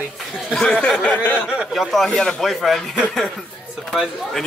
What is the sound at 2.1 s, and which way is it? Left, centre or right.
Speech, centre.